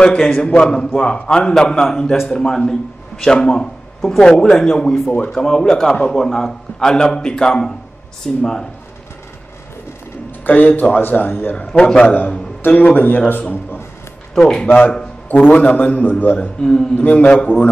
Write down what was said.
Kenzie, n bɔri ni n bɔha a ni labina industry maa ni shɛm maa, pumpɔŋɔ wula n-nyɛ way forward, kaman wula ka a pa bɔri ni a labi pick a maŋ scene maa ni? Ka yɛltɔɣa zaa n yɛra ka gba alaafee ti nyo binyɛra sɔŋ pam. To. Ba corona mini nolɔri di mi ŋmaya corona.